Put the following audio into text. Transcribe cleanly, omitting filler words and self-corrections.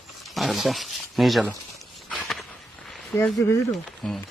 আচ্ছা, নিয়ে চলো। পেঁয়াজ দিয়ে ভেজে দেবো।